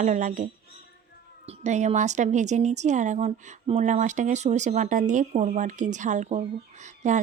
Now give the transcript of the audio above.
লাগে। তো এই যে মাছটা ভেজে নিয়েছি, আর এখন মূলা মাছটাকে সরষে বাটা দিয়ে করবো আর কি, ঝাল করব। ঝাল।